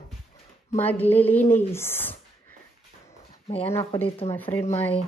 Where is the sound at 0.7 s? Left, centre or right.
Centre.